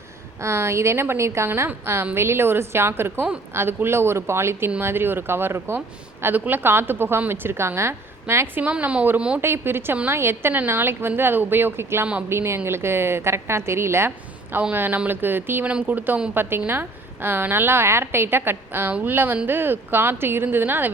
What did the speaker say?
இது என்ன பண்ணியிருக்காங்கன்னா, வெளியில் ஒரு சாக்கு இருக்கும், அதுக்குள்ளே ஒரு பாலித்தீன் மாதிரி ஒரு கவர் இருக்கும், அதுக்குள்ளே காற்று போகாமல் வச்சுருக்காங்க. மேக்ஸிமம் நம்ம ஒரு மூட்டையை பிரித்தோம்னா எத்தனை நாளைக்கு வந்து அதை உபயோகிக்கலாம் அப்படின்னு எங்களுக்கு கரெக்டாக தெரியல. அவங்க நம்மளுக்கு தீவனம் கொடுத்தவங்க பார்த்திங்கன்னா நல்லா ஏர் டைட்டாக உள்ளே வந்து காற்று இருந்ததுன்னா அதை.